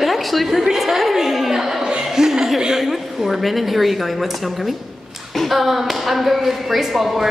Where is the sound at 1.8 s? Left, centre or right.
Centre.